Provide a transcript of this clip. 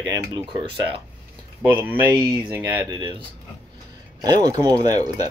And blue curacao. Both amazing additives. And then we'll come over that with that.